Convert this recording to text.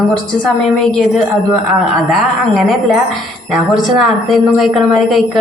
കുറച്ച് സമയം വൈകിയത് അതാ അങ്ങനെയല്ല, ഞാൻ കുറച്ച് നേരത്തെ എന്നും കഴിക്കണ മാതിരി.